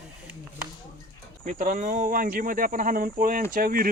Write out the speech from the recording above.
मित्रांनो, वांगीमध्ये आपण हनुमान पोळ यांच्या विहिरी.